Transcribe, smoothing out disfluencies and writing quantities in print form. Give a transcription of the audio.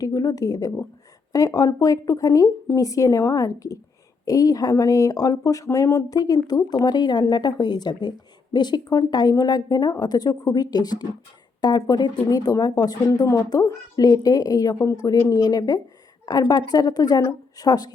গুলো দিয়ে দেবো, মানে অল্প একটুখানি মিশিয়ে নেওয়া আর কি। এই মানে অল্প সময়ের মধ্যেই কিন্তু তোমার এই রান্নাটা হয়ে যাবে, বেশিক্ষণ টাইমও লাগবে না, অথচ খুবই টেস্টি। তারপরে তুমি তোমার পছন্দ মতো প্লেটে এই রকম করে নিয়ে নেবে। আর বাচ্চারা তো জানো সস।